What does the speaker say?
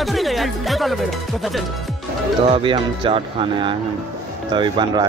तो अभी हम चाट खाने आए हैं, तो अभी बन रहा है।